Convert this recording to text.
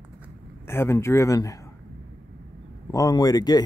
Having driven a long way to get